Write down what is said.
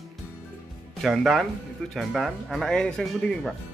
Jantan, itu jantan. Anaknya sing pundi, Pak?